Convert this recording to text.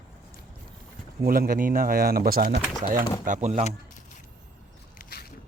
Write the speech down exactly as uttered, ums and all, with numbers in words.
Umulan kanina kaya nabasa na. Sayang, tapon lang.